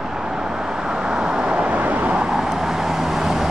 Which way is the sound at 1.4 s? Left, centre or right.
Right.